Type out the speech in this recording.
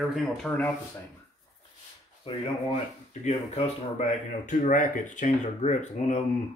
Everything will turn out the same. So you don't want to give a customer back, you know, two rackets, change their grips. One of them